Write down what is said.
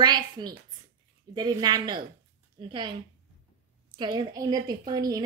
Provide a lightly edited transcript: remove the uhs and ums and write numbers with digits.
Harassment. If they did not know. Okay? Okay, ain't nothing funny, ain't